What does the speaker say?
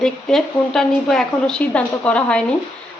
দেখতে কোনটা নিব এখনও সিদ্ধান্ত করা হয়নি।